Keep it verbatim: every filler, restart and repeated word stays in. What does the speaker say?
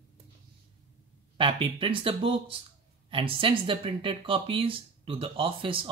Pappy prints the books and sends the printed copies to the office.